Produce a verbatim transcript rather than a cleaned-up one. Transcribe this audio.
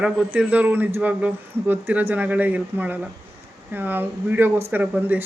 ಯಾರೋ ಗೊತ್ತಿಲ್ಲದವರು ನಿಜವಾಗ್ಲೂ ಗೊತ್ತಿರೋ ಜನಗಳೇ ಹೆಲ್ಪ್ ಮಾಡಲ್ಲ. ವೀಡಿಯೋಗೋಸ್ಕರ ಬಂದು.